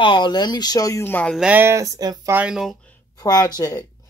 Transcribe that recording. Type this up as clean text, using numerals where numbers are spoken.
Oh, let me show you my last and final project.